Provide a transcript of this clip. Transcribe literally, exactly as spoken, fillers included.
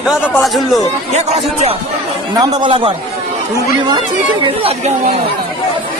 তো কলা ঝুললো। কে কলা ঝুলছে? নামটা বল একবার। টুনটুনি মাছ আজকে আমার।